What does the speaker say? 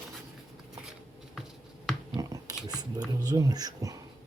Цю сюди резиночку.